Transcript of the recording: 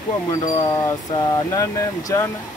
Kwa mwendo wa saa 8 mchana.